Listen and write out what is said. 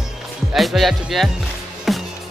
आयुष भाई आ चुके हैं।